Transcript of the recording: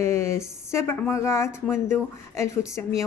7 مرات منذ 1900.